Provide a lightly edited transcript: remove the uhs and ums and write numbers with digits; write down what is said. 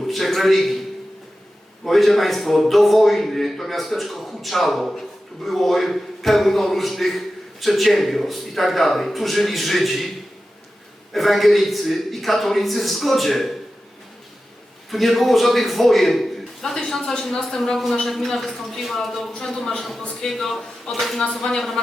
Trzech religii. Bo wiecie Państwo, do wojny to miasteczko huczało. Tu było pełno różnych przedsiębiorstw i tak dalej. Tu żyli Żydzi, ewangelicy i katolicy w zgodzie. Tu nie było żadnych wojen. W 2018 roku nasza gmina wystąpiła do Urzędu Marszałkowskiego o dofinansowanie w ramach